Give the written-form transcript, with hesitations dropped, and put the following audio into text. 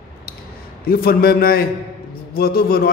Thì phần mềm này tôi vừa nói.